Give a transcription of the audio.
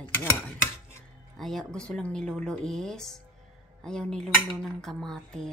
Ayan. Ayaw, gusto lang ni Lolo is, ayaw ni Lolo ng kamatis.